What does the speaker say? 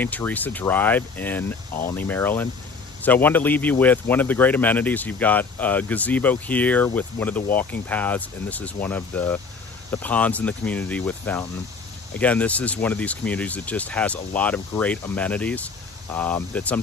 Teresa Drive in Olney, Maryland. So I wanted to leave you with one of the great amenities. You've got a gazebo here with one of the walking paths, and this is one of the ponds in the community with fountain. Again, this is one of these communities that just has a lot of great amenities that